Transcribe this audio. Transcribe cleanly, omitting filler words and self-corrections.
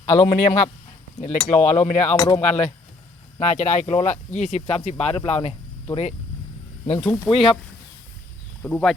อลูมิเนียมครับนี่เหล็กหล่ออลูมิเนียมเอามารวมกันเลย น่าจะได้กิโลละ20-30 บาทหรือเปล่าเนี่ยตัวนี้ หนึ่งถุงปุ๋ยครับ ดูว่า